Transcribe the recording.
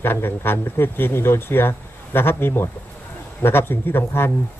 การแข่งขันประเทศจีนอินโดนีเซียนะครับมีหมด นะครับสิ่งที่สำคัญ